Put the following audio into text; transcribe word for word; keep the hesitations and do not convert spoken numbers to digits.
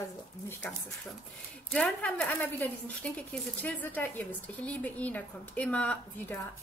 Also nicht ganz so schlimm. Dann haben wir einmal wieder diesen Stinkekäse Tilsiter. Ihr wisst, ich liebe ihn. Der kommt immer wieder.